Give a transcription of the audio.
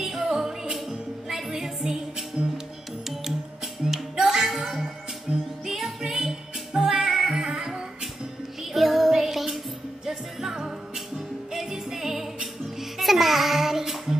The only light we'll see. No, I won't be afraid. Oh, I won't be afraid. Just as long as you stand. Somebody.